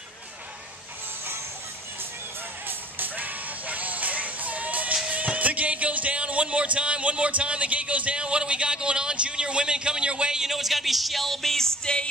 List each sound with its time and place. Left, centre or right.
3.0 s music: right
10.4 s speech: centre
11.8 s music: left